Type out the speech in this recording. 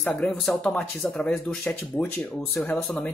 Instagram e você automatiza através do chatbot o seu relacionamento.